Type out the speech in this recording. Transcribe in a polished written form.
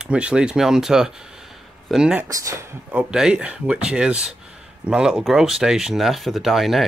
Which leads me on to the next update, which is my little grow station there for the Dionaea.